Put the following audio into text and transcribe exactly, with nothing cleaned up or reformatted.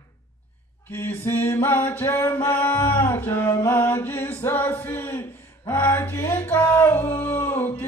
Kisima chema cha maji safi, hakika.